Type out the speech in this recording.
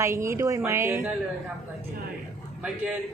อย่างนี้ด้วยไหม ไมเกรนได้เลยครับไมเกรนไมเกรน